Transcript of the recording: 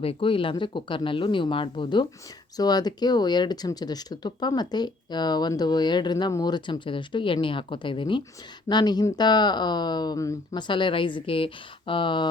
ಬೇಕು, ಇಲ್ಲಾಂದರೆ ಕುಕ್ಕರ್ನಲ್ಲೂ ನೀವು ಮಾಡ್ಬೋದು. ಸೊ ಅದಕ್ಕೆ 2 ಚಮಚದಷ್ಟು ತುಪ್ಪ ಮತ್ತು ಒಂದು 2ರಿಂದ 3 ಚಮಚದಷ್ಟು ಎಣ್ಣೆ ಹಾಕ್ಕೋತಾ ಇದ್ದೀನಿ. ನಾನು ಇಂಥ ಮಸಾಲೆ ರೈಸ್ಗೆ.